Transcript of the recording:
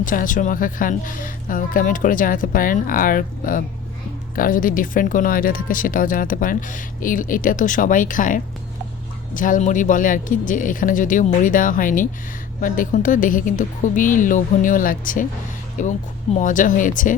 চানাচুর মাখা খান কমেন্ট করে জানাতে পারেন। আর কারো যদি ডিফারেন্ট কোনো আইডিয়া থাকে সেটাও জানাতে পারেন। এটা তো সবাই খায়, ঝালমুড়ি বলে আর কি, যে এখানে যদিও মুড়ি দেওয়া হয়নি, বাট দেখুন তো, দেখে কিন্তু খুবই লোভনীয় লাগছে এবং খুব মজা হয়েছে।